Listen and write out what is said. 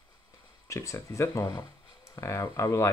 Chipset, is that normal? I will.